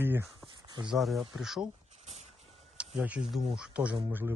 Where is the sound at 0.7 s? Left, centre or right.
Right.